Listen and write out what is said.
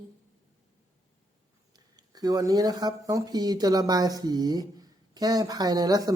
คือวันนี้นะครับน้องพีจะระบายสีแค่ภายในรัศ